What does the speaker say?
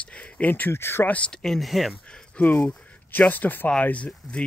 and to trust in him who justifies the